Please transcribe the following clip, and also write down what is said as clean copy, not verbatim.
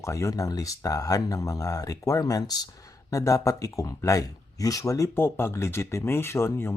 Kayo ng listahan ng mga requirements na dapat i-comply. Usually po, pag legitimation, yung